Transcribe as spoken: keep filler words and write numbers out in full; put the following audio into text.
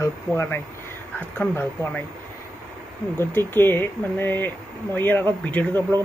পোৱা নাই, হাতখন ভাল পোৱা নাই। গতিকে মানে মই ইয়াৰ আগত ভিডিঅ'টোত আপোনালোকক।